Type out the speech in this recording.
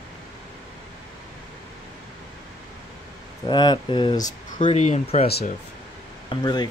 That is pretty impressive. I'm really